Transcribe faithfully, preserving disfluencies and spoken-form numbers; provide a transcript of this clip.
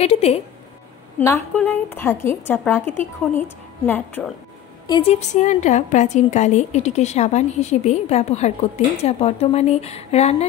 এটিতে নাহকোলাইট থাকে, যা প্রাকৃতিক খনিজ ন্যাট্রন। ইজিপশিয়ানরা প্রাচীনকালে এটিকে সাবান হিসেবে ব্যবহার করতেন, যা বর্তমানে রান্নার।